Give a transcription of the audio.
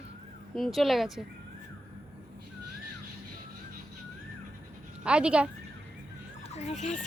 চলে গেছে। আয় দিকে।